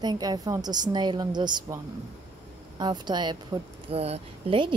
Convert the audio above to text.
Think I found a snail in this one. After I put the lady.